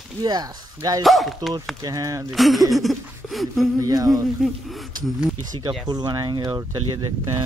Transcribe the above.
Yes guys, तो तोड़ चुके हैं, देखिए दीपक भैया, और इसी का फूल बनाएंगे। और चलिए देखते हैं।